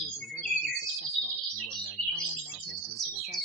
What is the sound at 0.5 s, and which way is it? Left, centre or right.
Bird, centre.